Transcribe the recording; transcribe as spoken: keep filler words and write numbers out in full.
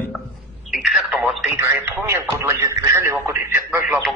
Exactement. تقيد معايا premier code الله يجازيك بخير، اللي هو كود استقبال في la.